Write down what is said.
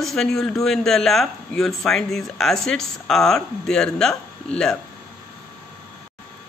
When you will do in the lab, you will find these acids are there in the lab.